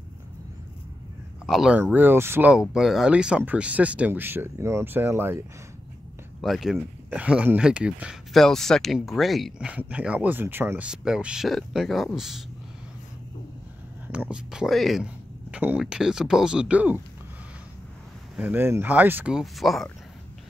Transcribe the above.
I learned real slow, but at least I'm persistent with shit. You know what I'm saying? Like in nigga fell second grade. I wasn't trying to spell shit, nigga. I was playing, doing what kids supposed to do. And then high school, fuck.